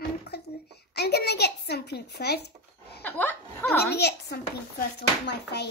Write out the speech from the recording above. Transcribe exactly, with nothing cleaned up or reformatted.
I'm, I'm gonna get something first. What? Hold on. I'm gonna get something first off my face.